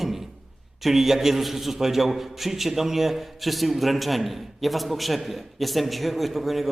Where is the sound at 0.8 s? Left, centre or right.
Centre.